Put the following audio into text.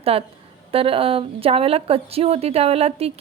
तर ज्यावेळेला कच्ची होती त्यावेळेला ती.